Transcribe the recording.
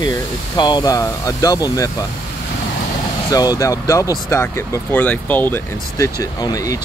Here, it's called a double Nippa. So they'll double stack it before they fold it and stitch it onto each